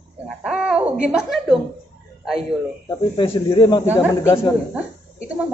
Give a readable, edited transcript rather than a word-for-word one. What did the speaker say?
Ya nggak tahu gimana dong. Ayo lo. Tapi P sendiri emang tidak menegaskan. Hah? Itu mah.